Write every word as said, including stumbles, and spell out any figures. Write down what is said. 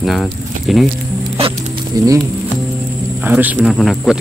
Nah, ini ini harus benar-benar kuat.